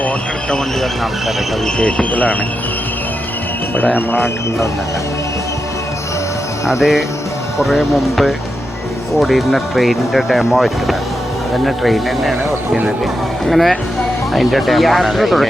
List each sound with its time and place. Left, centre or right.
1.6 s speech: centre
3.8 s speech: left
6.7 s speech: centre
13.4 s speech: centre